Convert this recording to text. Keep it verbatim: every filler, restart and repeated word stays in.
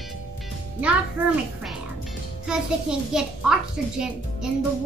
Not hermit crabs, because they can get oxygen in the water.